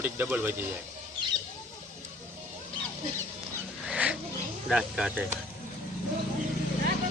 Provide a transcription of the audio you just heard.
Double વધી જાય. દાંત કાઢે.